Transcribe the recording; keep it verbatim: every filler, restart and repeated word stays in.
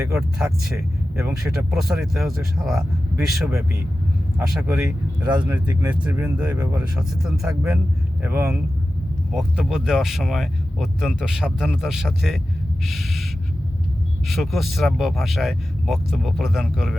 Record থাকছে এবং সেটা প্রচারিত হচ্ছে সারা বিশ্বব্যাপী। আশা করি রাজনৈতিক নেতৃবৃন্দ এ ব্যাপারে সচেতন থাকবেন এবং বক্তব্য দেওয়ার সময় অত্যন্ত সাবধানতার সাথে সুখশ্রাব্য ভাষায় বক্তব্য প্রদান করবেন।